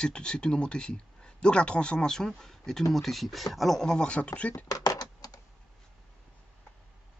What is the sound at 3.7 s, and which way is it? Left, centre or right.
Speech, centre.